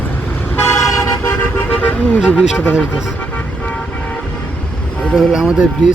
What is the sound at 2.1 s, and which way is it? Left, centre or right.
Speech, left.